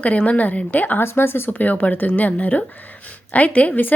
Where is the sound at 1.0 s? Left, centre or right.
Left.